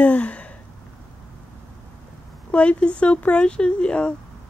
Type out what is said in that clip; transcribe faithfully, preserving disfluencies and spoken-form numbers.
Life is so precious, y'all.